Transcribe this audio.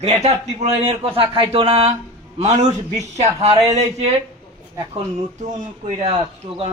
Greater ত্রিপুরার কথা খাইতো না, মানুষ বিশ্বাস হারাই লাইছে। এখন নতুন কইরা স্লোগান।